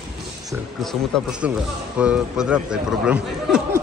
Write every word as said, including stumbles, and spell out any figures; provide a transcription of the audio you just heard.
Că s-o mutat pe stânga, pe, pe dreapta e problemă.